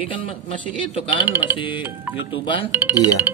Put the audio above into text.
Kan masih itu kan, masih YouTubean. Iya.